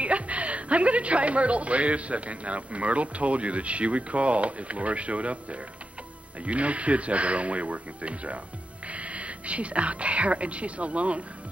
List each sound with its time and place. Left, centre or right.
0.0 s a woman's voice: right